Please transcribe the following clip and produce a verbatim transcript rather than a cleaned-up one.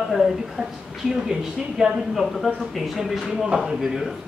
Birkaç iki yıl geçti. Geldiği bir noktada çok değişen bir şeyin olmadığını görüyoruz.